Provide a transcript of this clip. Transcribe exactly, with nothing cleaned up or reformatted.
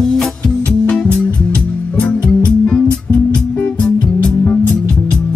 (no speech)